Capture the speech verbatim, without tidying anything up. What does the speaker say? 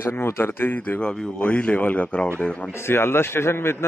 Station में उतरते ही देखो अभी वही लेवल का क्राउड है। सियालदह स्टेशन में इतना।